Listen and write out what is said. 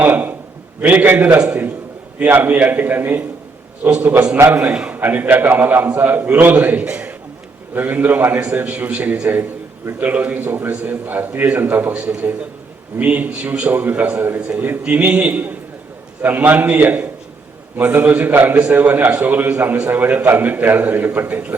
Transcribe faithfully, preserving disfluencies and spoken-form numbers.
बेकायदेशीर असतील ती आम्ही या ठिकाणी स्वस्थ बसणार नाही आणि त्या कामाला आमचा विरोध राहील. रवींद्र माने साहेब शिवसेनेचे आहेत, विठ्ठलरावजी चोपडे साहेब भारतीय जनता पक्षाचे आहेत, मी शिवशाहू विकास आघाडीचे आहे. हे तिन्हीही सन्माननीय मदनरावजी कारंडे साहेब आणि अशोकरावजी जांभळे साहेबांच्या तालमीत तयार झालेले पट्टे आहेत.